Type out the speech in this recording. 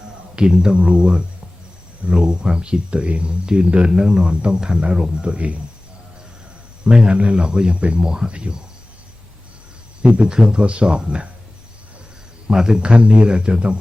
กินต้องรู้ว่า รู้ความคิดตัวเองยืนเดินนั่งนอนต้องทันอารมณ์ตัวเอง ไม่งั้นแล้วเราก็ยังเป็นโมหะอยู่ นี่เป็นเครื่องทดสอบนะ มาถึงขั้นนี้เราจะต้อง